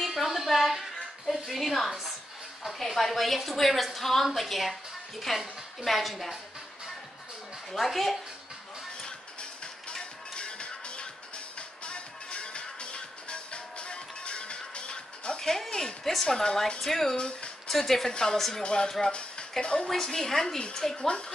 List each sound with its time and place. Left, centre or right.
0.0 s a sound: centre
1.5 s a woman's voice: centre
7.7 s a woman's voice: centre
9.0 s music: left
15.4 s a woman's voice: centre
18.9 s a woman's voice: centre
19.6 s speech: left
19.9 s a woman's voice: centre